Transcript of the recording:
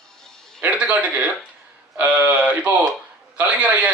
எடுத்துக்காட்டுக்கு இப்போ கலைஞர் ஐயா.